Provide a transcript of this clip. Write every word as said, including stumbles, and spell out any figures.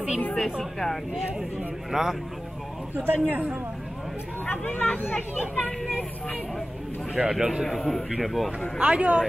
Tím se říká. Na? To ta Aby vás taky tam nesměl. Že Adel se trochu upí, nebo? Aďo.